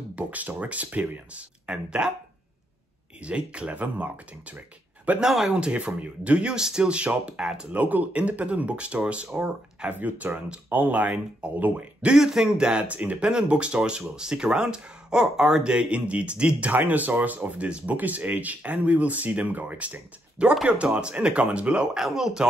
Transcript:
Bookstore experience. And that is a clever marketing trick. But now I want to hear from you. Do you still shop at local independent bookstores or have you turned online all the way? Do you think that independent bookstores will stick around, or are they indeed the dinosaurs of this bookish age and we will see them go extinct? Drop your thoughts in the comments below and we'll talk.